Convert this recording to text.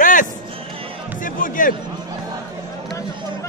Press. Simple game.